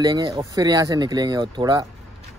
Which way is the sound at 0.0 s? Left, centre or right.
Centre.